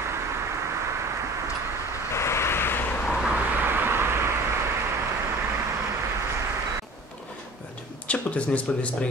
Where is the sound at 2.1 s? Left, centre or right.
Left.